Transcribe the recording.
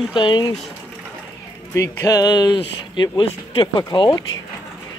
Things because it was difficult.